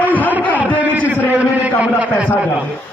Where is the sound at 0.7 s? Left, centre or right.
Left.